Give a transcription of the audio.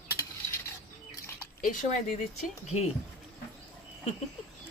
এই সময় দিয়ে দিচ্ছি ঘি।